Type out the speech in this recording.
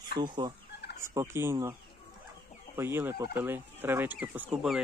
Сухо, спокійно. Поїли, попили, травички поскубали.